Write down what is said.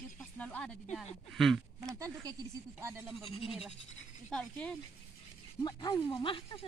Pas selalu ada di dalam. Belum tentu keki di situ tuh ada lembar merah. Tahu kan? Mak tahu mama.